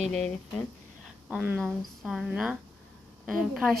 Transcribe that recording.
Elif'in. Ondan sonra kaş.